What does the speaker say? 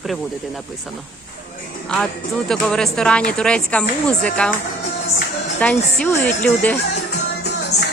Приводити написано. А тут тако в ресторані турецька музика. Танцюють люди.